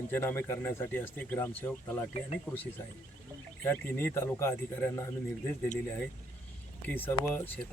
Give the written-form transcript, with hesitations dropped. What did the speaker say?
पंचनामे करण्यासाठी असते ग्रामसेवक, तलाठी आणि कृषी सहाय्यक या तिन्ही तालुका अधिकाऱ्यांना आम्ही निर्देश दिलेले आहेत की सर्व.